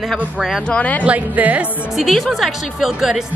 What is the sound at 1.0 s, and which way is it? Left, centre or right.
Speech, right.